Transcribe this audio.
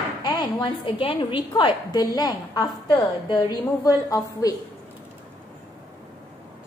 And once again, record the length after the removal of weight.